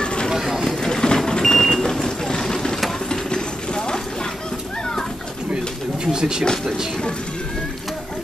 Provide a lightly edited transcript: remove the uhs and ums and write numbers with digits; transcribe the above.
Czuję, że ten ciusek się rozleci.